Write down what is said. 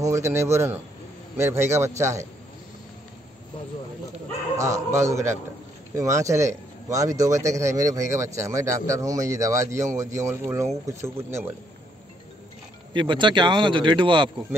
हूँ बोल के नहीं बोल रहा हूँ, मेरे भाई का बच्चा है। हाँ, बाजू के डॉक्टर। फिर वहाँ चले, वहाँ भी 2 बजे तक रहे, मेरे भाई का बच्चा है, मैं डॉक्टर हूँ, मैं ये दवा दिया हूँ, वो दिया हूँ, उन लोगों को कुछ कुछ नहीं बोले। ये बच्चा क्या होना जो डेड हुआ आपको?